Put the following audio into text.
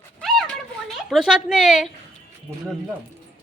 প্রসাদ নে। দিলাম।